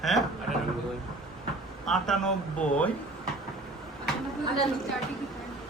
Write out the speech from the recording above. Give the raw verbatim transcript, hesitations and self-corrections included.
হ্যাঁ, আটানব্বই। আটানব্বই। চার ডিগ্রি।